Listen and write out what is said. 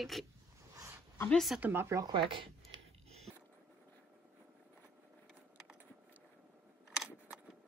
I'm gonna set them up real quick.